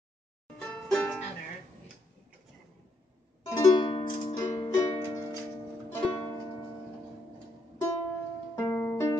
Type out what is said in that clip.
Tenor.